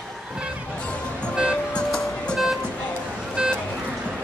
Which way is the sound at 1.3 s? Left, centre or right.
Centre.